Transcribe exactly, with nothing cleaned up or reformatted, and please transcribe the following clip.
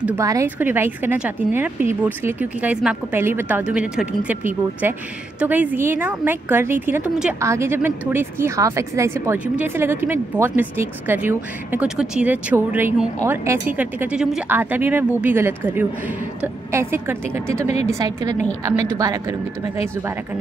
दोबारा इसको रिवाइज़ करना चाहती हूँ ना प्री बोर्ड्स के लिए, क्योंकि गाइज़ मैं आपको पहले ही बता दूँ मेरे थर्टीन से प्री बोर्ड्स है। तो गाइज़ ये ना मैं कर रही थी ना, तो मुझे आगे जब मैं थोड़ी इसकी हाफ एक्सरसाइज से पहुँची, मुझे ऐसा लगा कि मैं बहुत मिस्टेक्स कर रही हूँ, मैं कुछ कुछ चीज़ें छोड़ रही हूँ, और ऐसे ही करते करते जो मुझे आता भी है मैं वो भी गलत कर रही हूँ। तो ऐसे करते करते तो मैंने डिसाइड करा नहीं अब मैं दोबारा करूँगी। तो मैं गाइज़ दोबारा करने।